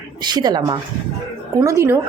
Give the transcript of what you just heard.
শীতলা মা। কোনোদিনও।